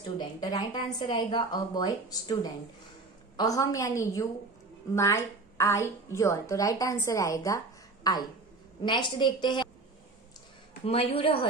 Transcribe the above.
Student, तो right answer आएगा a boy student. अहम यानी you, my, I, your, तो राइट आंसर आएगा आई। नेक्स्ट देखते हैं मयूरः।